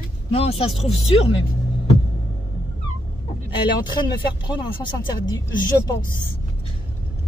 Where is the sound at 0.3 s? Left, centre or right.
Left.